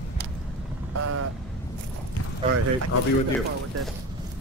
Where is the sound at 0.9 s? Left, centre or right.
Right.